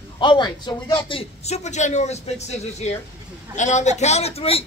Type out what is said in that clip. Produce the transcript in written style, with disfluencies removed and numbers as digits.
All right, so we got the super ginormous big scissors here. And on the count of three,